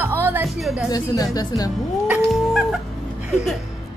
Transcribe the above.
All that Cheeto dust. That's enough. That's enough. Ooh.